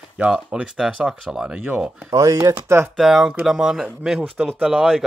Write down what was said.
Ja oliks tää saksalainen? Joo. Ai että, tää on kyllä, mä oon mehustellut tällä.